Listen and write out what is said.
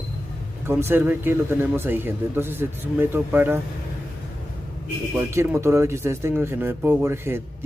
Conserve que lo tenemos ahí, gente. Entonces este es un método para cualquier Motorola que ustedes tengan, G9 Power, G10.